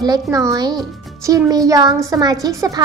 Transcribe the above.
เล็กน้อย ชินมียองสมาชิกสภา